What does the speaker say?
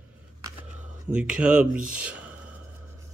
The Cubs.